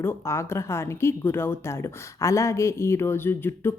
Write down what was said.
ఆగ్రహానికి గురవుతాడు. అలాగే ఈరోజు జుట్టు.